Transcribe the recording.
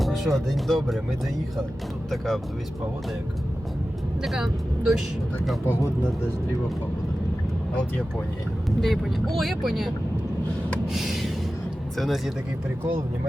Ну що, день добрий, ми доїхали. Тут така, дивись, погода яка. Така дощ. Така погодна, дождлива погода. А от Японія. Де Японія? О, Японія. Це у нас є такий прикол в Німеччині.